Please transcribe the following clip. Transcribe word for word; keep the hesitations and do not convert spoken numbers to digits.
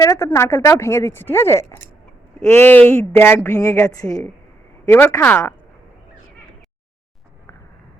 তোর নারকেলটাও ভেঙে দিচ্ছি, ঠিক আছে? এই দেখ ভেঙে গেছে, এবার খা।